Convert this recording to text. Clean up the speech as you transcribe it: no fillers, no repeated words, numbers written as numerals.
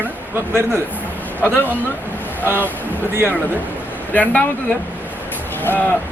വരുന്നത്. അത് ഒന്ന് ഇത് ചെയ്യാനുള്ളത്. രണ്ടാമത്തത്.